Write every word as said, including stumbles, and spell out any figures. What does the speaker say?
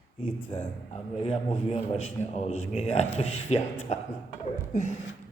I ten, a ja mówiłem właśnie o zmienianiu świata.